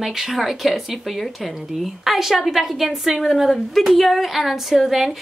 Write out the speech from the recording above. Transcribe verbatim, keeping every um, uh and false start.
Make sure I curse you for your eternity. I shall be back again soon with another video, and until then,